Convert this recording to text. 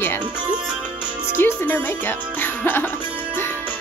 Again. Oops. Excuse the no makeup.